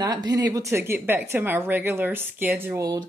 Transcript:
Not been able to get back to my regular scheduled